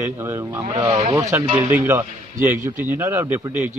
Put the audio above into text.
ଆମର roads and ବିଲ୍ଡିଂର ଯିଏ executive engineer ଆଉ ଡେପୁଟି।